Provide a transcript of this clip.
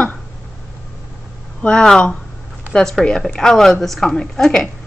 Wow. That's pretty epic. I love this comic. Okay.